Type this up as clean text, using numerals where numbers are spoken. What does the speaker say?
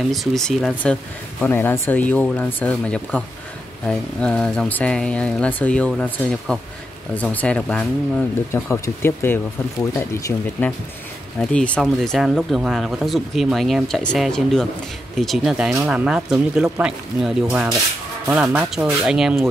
Mitsubishi Lancer, con này Lancer IO, Lancer mà nhập khẩu. Đấy, dòng xe Lancer IO, Lancer nhập khẩu, dòng xe được bán, được nhập khẩu trực tiếp về và phân phối tại thị trường Việt Nam. Đấy, thì sau một thời gian lốc điều hòa nó có tác dụng khi mà anh em chạy xe trên đường thì chính là cái nó làm mát, giống như cái lốc lạnh điều hòa vậy, nó làm mát cho anh em ngồi.